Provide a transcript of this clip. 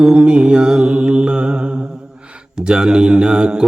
তুমি আল্লাহ। জানি না।